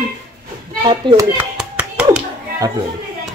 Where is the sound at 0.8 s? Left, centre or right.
Centre.